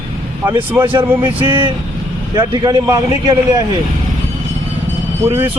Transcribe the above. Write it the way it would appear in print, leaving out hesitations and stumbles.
आम्ही स्मशानभूमीची या ठिकाणी मागणी केलेली आहे. पूर्वी.